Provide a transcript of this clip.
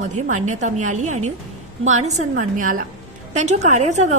मध्ये मान्यता मिळाली आणि मानसन्मान मिळाला. त्यांच्या कार्याचा.